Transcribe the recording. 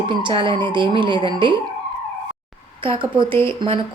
చూపించాలి అనేది ఏమీ లేదండి. కాకపోతే మనకు.